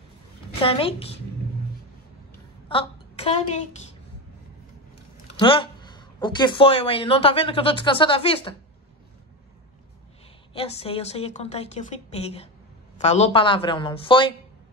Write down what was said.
Kamek? Oh, Kamek. Hã? O que foi, Wayne? Não tá vendo que eu tô descansando a vista? Eu sei, eu só ia contar que eu fui pega. Falou palavrão, não foi?